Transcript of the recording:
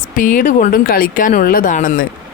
Speed കൊണ്ടും കളിക്കാനുള്ളതാണെന്ന്.